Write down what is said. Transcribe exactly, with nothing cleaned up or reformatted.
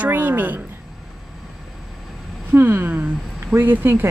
Dreaming. Hmm. What do you think?